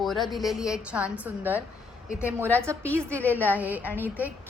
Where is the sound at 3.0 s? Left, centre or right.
Centre.